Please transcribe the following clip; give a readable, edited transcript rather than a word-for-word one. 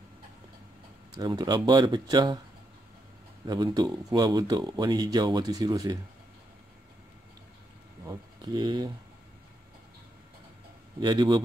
Dalam bentuk raba dia pecah, dah bentuk keluar bentuk warna hijau batu sirus dia. Okey. Dia ada beberapa.